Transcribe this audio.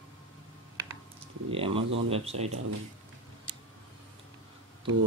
तो ये Amazon website आ गई। तो।